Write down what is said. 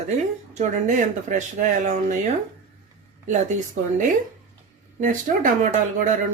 అది చూడండి ఎంత ఫ్రెష్గా ఎలా ఉన్నాయో. ఇలా తీసుకోండి. నెక్స్ట్ టమాటాలు కూడా 2.